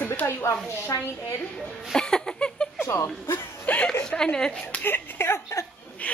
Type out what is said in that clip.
Because you have shine head. So. Shine it.